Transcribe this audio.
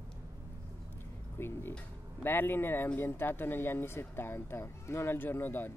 Quindi Berlin è ambientato negli anni 70, non al giorno d'oggi.